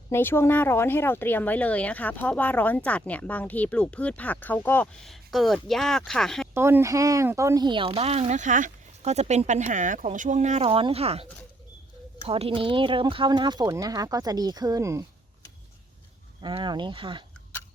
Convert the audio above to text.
ในช่วงหน้าร้อนให้เราเตรียมไว้เลยนะคะ เพราะว่าร้อนจัดเนี่ยบางทีปลูกพืชผักเขาก็เกิดยากค่ะ ต้นแห้งต้นเหี่ยวบ้างนะคะ ก็จะเป็นปัญหาของช่วงหน้าร้อนค่ะ พอทีนี้เริ่มเข้าหน้าฝนนะคะ ก็จะดีขึ้น อ้าวนี่ค่ะ